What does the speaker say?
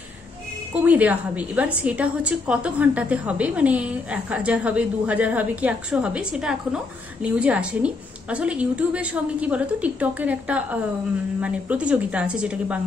কমিয়ে দেওয়া হবে। এবার সেটা হচ্ছে কত ঘন্টাতে হবে, মানে 1000 হবে, 2000 হবে কি 100 হবে, সেটা এখনো নিউজে আসেনি। আসলে ইউটিউবের সঙ্গে কি বলতো, টিকটকের একটা মানে প্রতিযোগিতা আছে, যেটাকে বাংলা